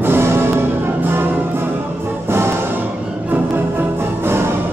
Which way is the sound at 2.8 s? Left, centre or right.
Right.